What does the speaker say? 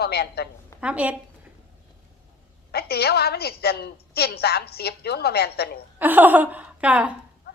บ่แม่นตัวนี้ 31 แม่ตียังว่ามันสิสิ้น 30 อยู่ มันบ่แม่นตัวนี้ ค่ะ